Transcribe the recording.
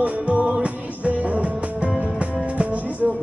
And more each day. She's so.